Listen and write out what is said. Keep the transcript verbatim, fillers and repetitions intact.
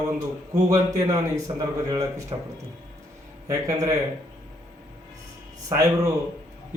ಒಂದು ಕೂಗಂತೆ ನಾನು ಈ ಸಂದರ್ಭದಲ್ಲಿ ಹೇಳೋಕ್ಕೆ ಇಷ್ಟಪಡ್ತೀನಿ. ಯಾಕಂದರೆ ಸಾಹೇಬರು.